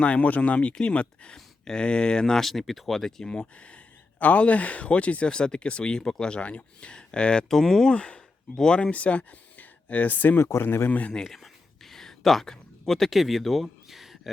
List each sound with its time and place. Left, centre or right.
0.0 s speech: left; by 3.2 s centre
3.2 s speech: left
7.4 s speech: centre
7.9 s speech: centre
8.9 s speech: left
10.2 s speech: left
10.4 s speech: left
10.8 s speech: left
11.9 s a sound: centre